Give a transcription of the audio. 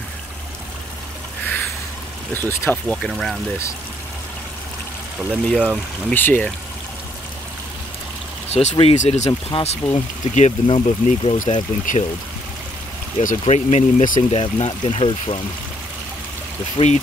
This was tough walking around this. But let me share. So this reads, it is impossible to give the number of Negroes that have been killed. There's a great many missing that have not been heard from. The freed